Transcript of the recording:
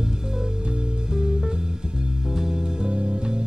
(no speech)